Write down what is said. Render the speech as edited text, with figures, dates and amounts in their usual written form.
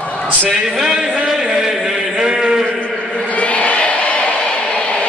Say hey, hey, hey, hey, hey.